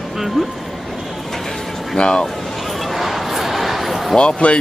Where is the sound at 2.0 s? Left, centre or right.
Left.